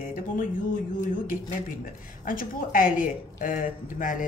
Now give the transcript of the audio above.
Bunu yu, yu, yu getmək bilmir. Ancaq bu əli deməli.